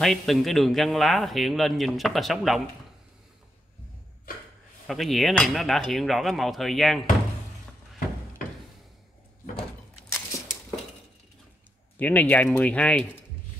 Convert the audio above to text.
Thấy từng cái đường găng lá hiện lên nhìn rất là sống động. Và cái dĩa này nó đã hiện rõ cái màu thời gian. Dĩa này dài 12.